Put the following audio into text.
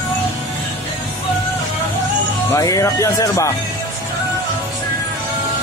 Mahirap yan, sir ba?